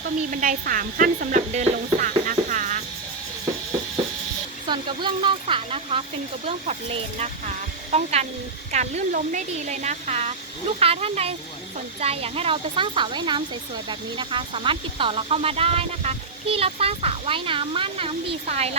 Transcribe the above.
ก็มีบันได 3 ขั้นสำหรับเดินลงสระนะคะ ส่วนกระเบื้องนอกสระนะคะ เป็นกระเบื้องพอร์ตเลนนะคะ ป้องกันการลื่นล้มได้ดีเลยนะคะ ลูกค้าท่านใดสนใจอยากให้เราไปสร้างสระว่ายน้ำสวยๆแบบนี้นะคะ สามารถติดต่อเราเข้ามาได้นะคะ ที่รับสร้างสระว่ายน้ำม่านน้ำดีไซน์